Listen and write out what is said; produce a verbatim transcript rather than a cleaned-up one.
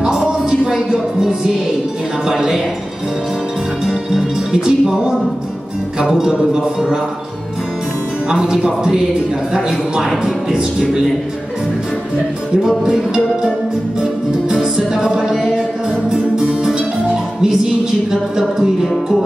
А он типа идет в музей и на балет. И типа он как будто бы во фраке, а мы типа в трениках, да, и в майке без штиблет. И вот придет он с этого балета, мизинчик оттопыря.